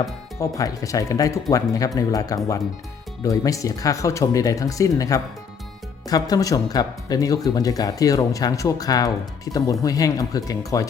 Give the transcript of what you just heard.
พ่อพายเอกชัยกันได้ทุกวันนะครับในเวลากลางวัน โดยไม่เสียค่าเข้าชมใดๆทั้งสิ้นนะครับ ครับท่านผู้ชมครับและนี่ก็คือบรรยากาศที่โรงช้างชั่วคราวที่ตำบลห้วยแห้งอำเภอแก่งคอย